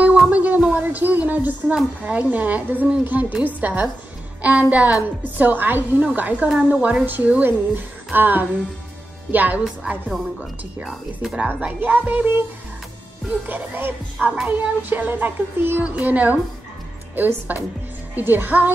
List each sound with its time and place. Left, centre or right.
0.3 s music: centre
2.0 s a woman's voice: centre
11.3 s speech: right
13.5 s speech: right